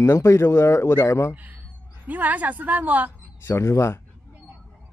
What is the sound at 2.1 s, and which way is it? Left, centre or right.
A woman's voice, right.